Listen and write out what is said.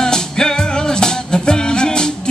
Girl, there's nothing The things you